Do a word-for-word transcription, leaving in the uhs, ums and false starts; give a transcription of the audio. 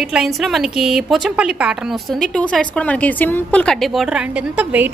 Lines లో మనకి Pochampally pattern వస్తుంది. టూ సైడ్స్ కూడా మనకి సింపుల్ కడ్డీ బార్డర్ అండ్ ఎంత వెయిట్.